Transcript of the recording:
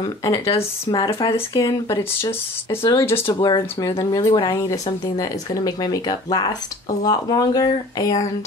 And it does mattify the skin, but it's literally just a blur and smooth. And really what I need is something that is going to make my makeup last a lot longer and